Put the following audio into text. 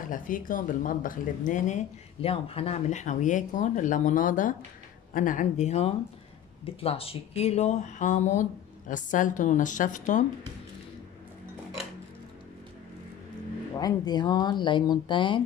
أهلا فيكم بالمطبخ اللبناني. اليوم حنعمل نحن وياكم الليموناضة. أنا عندي هون بيطلع شي كيلو حامض، غسلتهم ونشفتهم، وعندي هون ليمونتين.